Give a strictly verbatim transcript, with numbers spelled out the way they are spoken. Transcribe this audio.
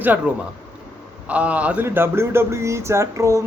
Chat റൂമാ. അതിൽ W W E chat room.